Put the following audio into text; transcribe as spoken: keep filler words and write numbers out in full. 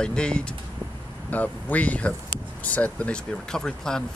They need. Uh, we have said there needs to be a recovery plan.